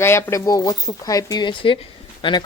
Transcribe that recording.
ગાય આપણે બહુ ઓછું ખાઈ પીવે છે અને.